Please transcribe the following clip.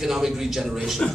Economic regeneration.